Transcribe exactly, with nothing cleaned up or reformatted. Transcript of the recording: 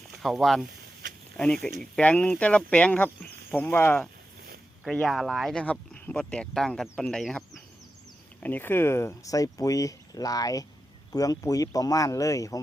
ข้าวหว่าน อันนี้ก็อีกแปลงหนึ่งแต่ละแปลงครับ ผมว่ากระยาหลายนะครับบ่แตกต่างกันปานใดนะครับ อันนี้คือใส่ปุ๋ยหลายเปลืองปุ๋ยประมาณเลยผม